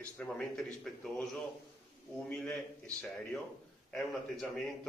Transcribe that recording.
Estremamente rispettoso, umile e serio. È un atteggiamento.